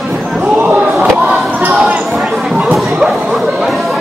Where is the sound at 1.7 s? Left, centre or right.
Centre.